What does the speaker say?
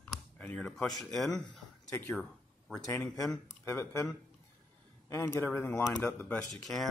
And you're going to push it in, take your retaining pin, pivot pin, and get everything lined up the best you can.